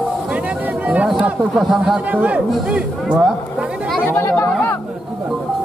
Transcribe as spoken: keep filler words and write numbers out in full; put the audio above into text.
Ya, satu kosong satu. Wah.